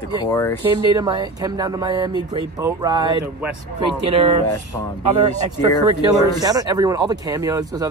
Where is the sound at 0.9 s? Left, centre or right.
Centre.